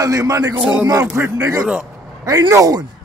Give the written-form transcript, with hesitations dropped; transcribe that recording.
My nigga hold my grip, nigga. What up? Ain't no one.